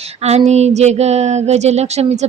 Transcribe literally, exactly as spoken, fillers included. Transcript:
आणि जे ग गजलक्ष्मीचं.